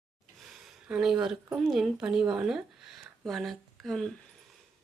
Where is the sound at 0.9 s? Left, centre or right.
Centre.